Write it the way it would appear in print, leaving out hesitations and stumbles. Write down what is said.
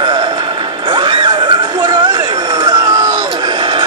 What are they? No!